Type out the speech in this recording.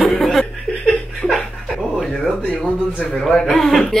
Oye, ¿de dónde llegó un dulce peruano?